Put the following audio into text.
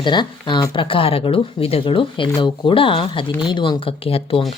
ಅದರ ಪ್ರಕಾರಗಳು, ವಿಧಗಳು ಎಲ್ಲವೂ ಕೂಡ 15 ಅಂಕಕ್ಕೆ, 10 ಅಂಕಕ್ಕೆ.